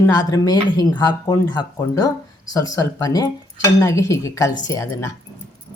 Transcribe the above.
ಅದ್ರ ಮೇಲೆ ಹಿಂಗೆ ಹಾಕ್ಕೊಂಡು ಹಾಕ್ಕೊಂಡು ಸ್ವಲ್ಪ ಸ್ವಲ್ಪನೇ ಚೆನ್ನಾಗಿ ಹೀಗೆ ಕಲಸಿ ಅದನ್ನು.